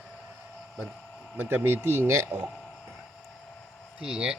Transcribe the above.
มันจะมีที่แงะออก ที่แงะ